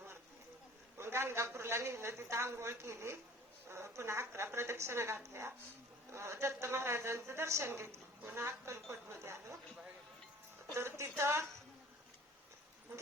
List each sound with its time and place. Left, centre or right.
0.9 s a woman's voice: right
10.8 s a woman's voice: right